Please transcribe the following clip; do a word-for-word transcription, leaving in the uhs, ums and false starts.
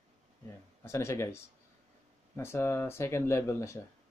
Yan. Asan na siya, guys? Nasa second level na siya.